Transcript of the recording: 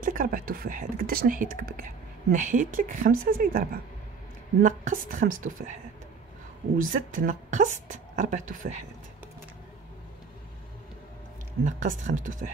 لك 4 تفاحات. قداش نحيت لك بكاع؟ نحيت لك 5 زائد 4، نقصت 5 تفاحات وزدت نقصت 4 تفاحات، نقصت 5 تفاحات.